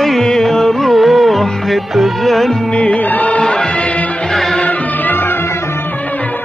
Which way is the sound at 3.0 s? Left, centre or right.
Left.